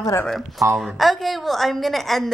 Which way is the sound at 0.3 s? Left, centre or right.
Centre.